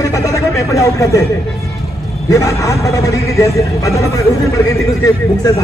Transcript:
नहीं पता था कि पेपर आउट करते। ये बात आज पता पड़ी कि जैसे पता तो उस दिन पड़ गई थी कि उसके मुख से।